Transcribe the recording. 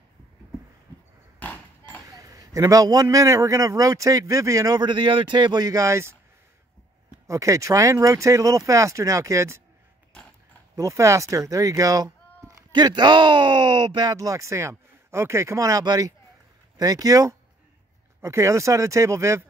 In about 1 minute, we're going to rotate Vivian over to the other table, you guys. Okay, try and rotate a little faster now, kids. A little faster. There you go. Get it. Oh, bad luck, Sam. Okay, come on out, buddy. Thank you. Okay, other side of the table, Viv.